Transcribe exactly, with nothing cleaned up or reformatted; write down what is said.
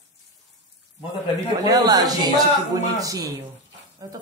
Manda pra mim que eu Olha lá, gente, que bonitinho. Eu tô